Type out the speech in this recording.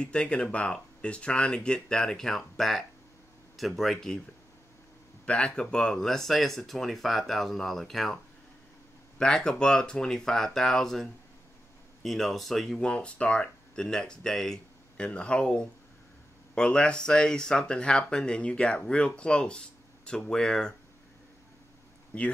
Thinking about is trying to get that account back to break even, back above. Let's say it's a $25,000 account, back above 25,000, you know, so you won't start the next day in the hole. Or let's say something happened and you got real close to where you